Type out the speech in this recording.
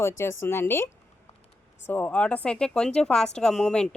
వచ్చేస్తుందండి. So orders అయితే కొంచెం ఫాస్ట్గా మూమెంట్.